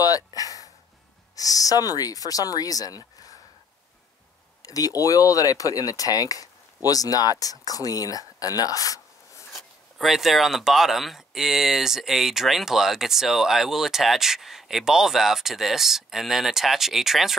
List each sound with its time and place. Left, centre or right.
0.0 s a sound: left
1.3 s speech: left
4.6 s speech: left
9.5 s speech: centre